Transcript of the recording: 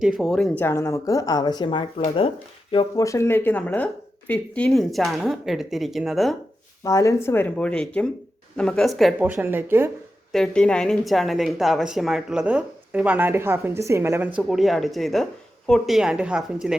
4 ഇഞ്ചാണ് നമുക്ക് ആവശ്യമായിട്ടുള്ളത്. യോക്ക് പോർഷനിലേക്ക് നമ്മൾ 15 ഇഞ്ചാണ് എടുത്തിരിക്കുന്നത്. ബാലൻസ് വരുമ്പോഴേക്കും നമുക്ക് സ്കേർട്ട് പോർഷനിലേക്ക് 39 ഇഞ്ചാണ് ലെങ്ത് ആവശ്യമായിട്ടുള്ളത്. ഒരു 1.5 inch seam allowance കൂടി ആഡ് ചെയ്ത് 40.5 ഇഞ്ച്.